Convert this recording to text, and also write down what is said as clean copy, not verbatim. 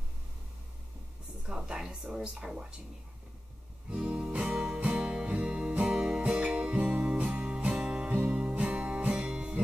This is called Dinosaurs Are Watching You.